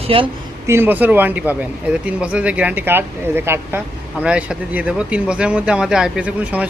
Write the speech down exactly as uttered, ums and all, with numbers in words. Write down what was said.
তিন বছর ওয়ারেন্টি পাবেন। এই যে তিন বছরের যে গ্যারান্টি কার্ড, এই যে কার্ডটা আমরা এর সাথে দিয়ে দেবো। তিন বছরের মধ্যে আমাদের আইপিএসের কোনো সমস্যা।